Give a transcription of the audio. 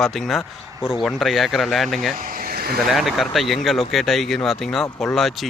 பார்த்தீங்கன்னா ஒரு 1.5 ஏக்கரை லேண்டுங்க. இந்த லேண்டு கரெக்டாக எங்கே லொக்கேட் ஆகிக்குதுன்னு பார்த்தீங்கன்னா பொள்ளாச்சி.